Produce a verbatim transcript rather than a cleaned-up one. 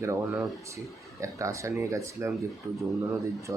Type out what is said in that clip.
রওনা হচ্ছি। একটা আশা নিয়ে গেছিলাম যে একটু যমুনা নদীর জল।